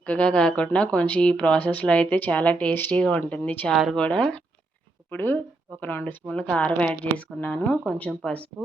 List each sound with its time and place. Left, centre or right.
0.0 s speech: centre
3.9 s speech: centre
5.1 s speech: left
6.3 s speech: centre